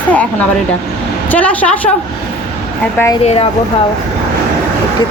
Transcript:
এখন আবার এটা চলে আসো আসো। আর বাইরের আবহাওয়া একটু।